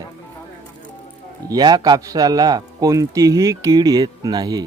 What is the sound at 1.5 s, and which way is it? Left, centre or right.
A man's voice, centre.